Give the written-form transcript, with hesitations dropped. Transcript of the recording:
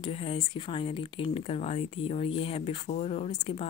जो है इसकी फाइनली टिंट करवा दी थी और ये है बिफ़ोर और इसके बाद।